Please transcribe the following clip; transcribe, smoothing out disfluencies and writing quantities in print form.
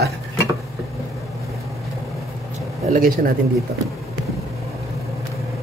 Lalagay siya natin dito.